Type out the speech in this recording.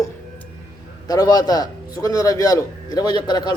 తర్వాత సుగంధ ద్రవ్యాలు 21 రకాల.